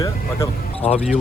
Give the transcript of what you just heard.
Bakalım. Abi.